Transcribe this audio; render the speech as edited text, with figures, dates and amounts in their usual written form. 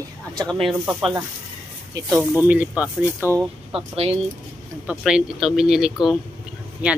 At saka mayroon pa pala. Ito, bumili pa ako nito. Pa-print. Nagpa-print ito, binili ko. Yan.